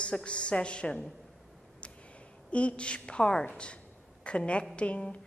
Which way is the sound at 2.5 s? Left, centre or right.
Left.